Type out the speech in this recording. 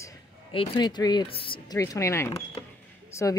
823, it's $3.29. So if